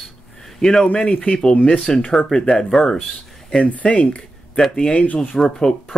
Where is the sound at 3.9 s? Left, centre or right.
Left.